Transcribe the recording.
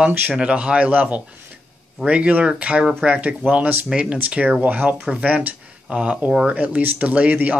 Function at a high level. Regular chiropractic wellness maintenance care will help prevent or at least delay the